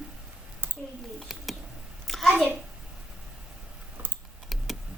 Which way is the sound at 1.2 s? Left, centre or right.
Centre.